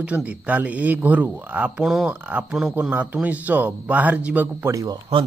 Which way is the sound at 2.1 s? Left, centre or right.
Right.